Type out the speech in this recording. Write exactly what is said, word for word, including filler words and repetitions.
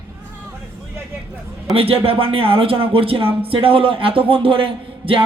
আমি যে ব্যাপার নিয়ে আলোচনা করছিলাম সেটা হলো এতক্ষণ ধরে যে।